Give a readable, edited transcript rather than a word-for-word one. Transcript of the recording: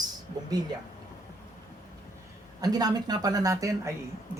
Bumbilya. Ang ginamit nga pala natin ay